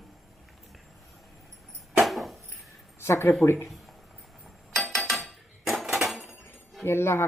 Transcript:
ಸಕ್ಕರೆ ಪುಡಿ ಎಲ್ಲ.